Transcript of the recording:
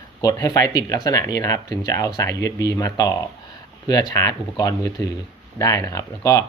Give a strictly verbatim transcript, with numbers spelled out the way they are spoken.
กดให้ไฟติดลักษณะนี้นะครับ ถึงจะเอาสาย USB มาต่อเพื่อชาร์จอุปกรณ์มือถือได้นะครับ แล้วก็